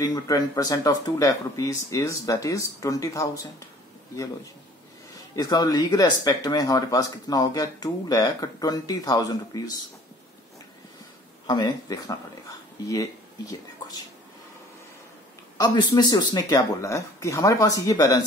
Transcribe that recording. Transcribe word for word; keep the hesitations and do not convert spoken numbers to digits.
Ten percent of two lakh rupees is that is twenty thousand. ये लो जी, इसका मतलब legal aspect में हमारे पास कितना हो गया, two lakh twenty thousand rupees हमें देखना पड़ेगा। ये ये देखो जी, अब इसमें से उसने क्या बोला है कि हमारे पास ये बैलेंस।